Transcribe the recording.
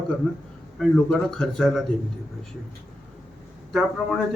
करणं आणि लोकांना खर्चायला देणे ते पैसे. त्याप्रमाणे.